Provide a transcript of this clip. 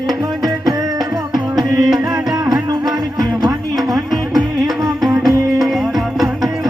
મને ટેવ પડી. દાદા હનુમાન કહેવાની મને ટેવ પડી. તારા તને.